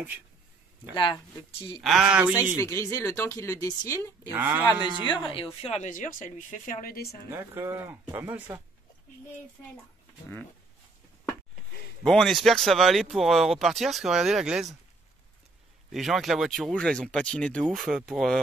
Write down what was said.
Là, le petit dessin, il se fait griser le temps qu'il le dessine. Et au fur et à mesure, ça lui fait faire le dessin. D'accord, pas mal ça. Je l'ai fait là. Bon, on espère que ça va aller pour repartir, parce que regardez la glaise. Les gens avec la voiture rouge, là, ils ont patiné de ouf pour